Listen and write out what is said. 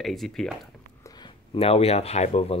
ATP on time. Now we have hypovolemia.